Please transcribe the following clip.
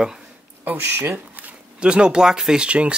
Oh shit. There's no blackface, Jinx.